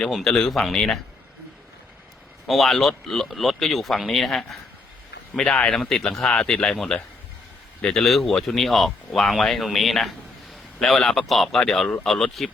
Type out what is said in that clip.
ดี๋ยวผมจะรื้อฝั่งนี้นะ เมื่อวานรถก็อยู่ฝั่งนี้นะฮะ ไม่ได้นะมันติดหลังคาติดอะไรหมดเลย เดี๋ยวจะรื้อหัวชุดนี้ออกวางไว้ตรงนี้นะ แล้วเวลาประกอบก็เดี๋ยวเอารถคลิป